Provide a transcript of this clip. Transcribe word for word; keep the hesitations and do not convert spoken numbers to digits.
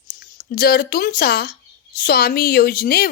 जर तुमचा स्वामी योजने.